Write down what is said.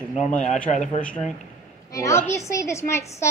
Normally I try the first drink. And obviously this might suck.